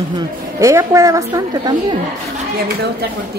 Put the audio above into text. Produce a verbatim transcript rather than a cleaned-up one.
Uh-huh. Ella puede bastante también. Y a mí me gusta cortito.